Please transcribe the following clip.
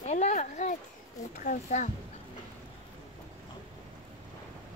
Mais non, arrête de prendre ça.